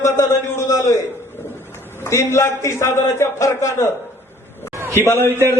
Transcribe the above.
मतानं निवडून आलोय, 3,30,000च्या फरकानं. ही मला विचार.